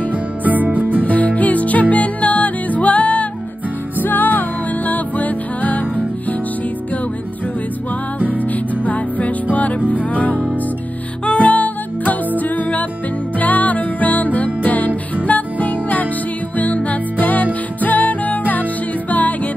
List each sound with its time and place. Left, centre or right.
0.1 s music: right
1.0 s music: left
4.0 s music: left
8.2 s music: right
8.5 s music: left
11.2 s music: left